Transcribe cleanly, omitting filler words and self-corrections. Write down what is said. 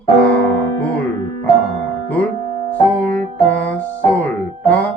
하나, 둘, 하나, 둘, 솔, 파, 솔, 파.